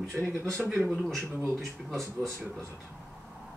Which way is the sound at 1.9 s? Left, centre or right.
Right.